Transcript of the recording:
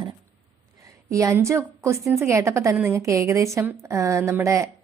ഈ 5 ക്വസ്റ്റ്യൻസ് കേട്ടപ്പോൾ തന്നെ നിങ്ങൾക്ക് ഏകദേശം നമ്മുടെ